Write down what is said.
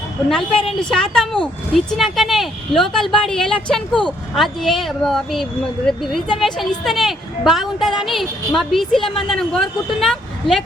42% ఇచ్చినాకనే local body ఎలక్షన్కు అది అవి reservation ఇస్తేనే బాగుంటుందని మా బీసీల మందనం కోరుకుంటున్నాం.